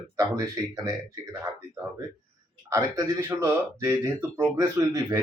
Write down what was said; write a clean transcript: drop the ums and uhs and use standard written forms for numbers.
তাহলে সেখানে সেখানে হাত দিতে হবে। আরেকটা জিনিস হলো যে যেহেতু progress will be very